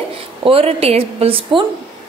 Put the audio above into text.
1 table spoon.